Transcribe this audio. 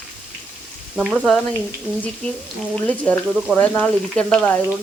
നമ്മൾ സാധാരണ ഇഞ്ചിക്ക് ഉള്ളി ചേർക്കും. ഇത് കുറേ നാൾ ഇരിക്കേണ്ടതായതുകൊണ്ട്.